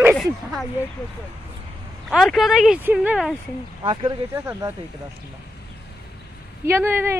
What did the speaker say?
Misin? Ha, yok yok yok. Arkada geçeyim de ben seni. Arkada geçersen daha tehlikeli aslında. Yanına.